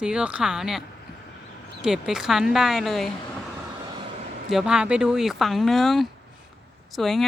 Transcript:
สีขาวๆเนี่ย เก็บไปคั้นได้เลย เดี๋ยวพาไปดูอีกฝั่งนึง สวยงาม